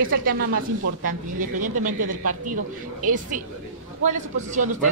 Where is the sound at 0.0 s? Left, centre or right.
Right.